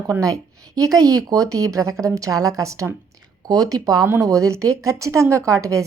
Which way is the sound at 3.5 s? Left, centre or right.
Right.